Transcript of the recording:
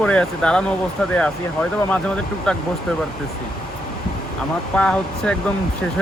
পড়ে আছি, দাঁড়ানো অবস্থাতে আছি, হয়তো বা মাঝে মাঝে টুকটাক বসতে পারতেছি। আমার পা হচ্ছে একদম শেষ।